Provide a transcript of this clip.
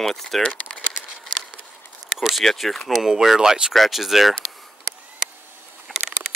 With it there. Of course, you got your normal wear light scratches there.